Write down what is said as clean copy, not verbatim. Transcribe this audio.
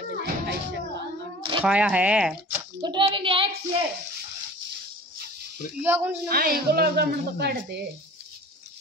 खाया है। कटोरी ले आए से। यो कौन सी? हाँ, ये गुलाब जामुन तो काट दे।